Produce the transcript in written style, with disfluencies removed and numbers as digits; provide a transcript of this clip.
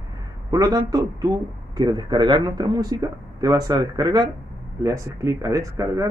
Por lo tanto, tú quieres descargar nuestra música, te vas a descargar, le haces clic a descargar.